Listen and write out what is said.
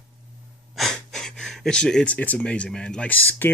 It's amazing, man. Like, scary.